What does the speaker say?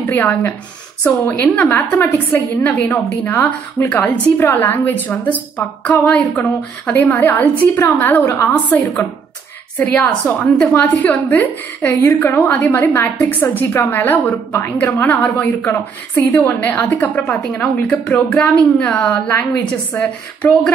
Entry ஆகுங்க. So என்ன மேத்தமெட்டிக்ஸ்ல என்ன வேணும் அப்படின்னா உங்களுக்கு அல்ஜீப்ரா லாங்குவேஜ் வந்து பக்காவா இருக்கணும். அதே மாதிரி அல்ஜீப்ரா மேல ஒரு ஆசை இருக்கணும், சரியா? ஸோ அந்த மாதிரி வந்து இருக்கணும். அதே மாதிரி மேட்ரிக்ஸ் அல்ஜீப்ரா மேல ஒரு பயங்கரமான ஆர்வம் இருக்கணும். ஸோ இது ஒண்ணு. அதுக்கப்புறம் பாத்தீங்கன்னா உங்களுக்கு ப்ரோக்ராமிங் லாங்குவேஜஸ்.